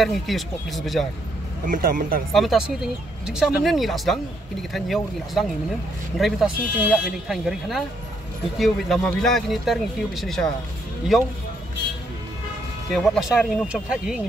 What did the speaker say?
Ngi kiew shapoh Police Bazar. Mynta, mynta. Mynta sngi te ngi jingshisha mynnin ngi la sdang, kine ki thaiñ ïew ngi la sdang ngi mynnin. Hynrei mynta sngi te ngi ïa beit ki thaiñ Garikhana, ngi kiew beit Lama Villa kine ter, ngi kiew beit shane sha ïew. Te wat lashai ngin ym shong thait hi, ngin